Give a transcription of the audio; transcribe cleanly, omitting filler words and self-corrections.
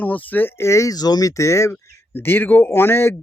হচ্ছে এই জমিতে দীর্ঘ অনেক।